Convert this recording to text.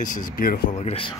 This is beautiful. Look at this.